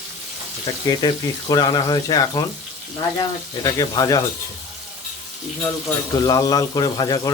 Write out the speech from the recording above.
এটা কেটে পিস করে আনা হয়েছে, এখন ভাজা হচ্ছে, এটাকে ভাজা হচ্ছে, ঝোল করব। একটু লাল লাল করে ভাজা করে।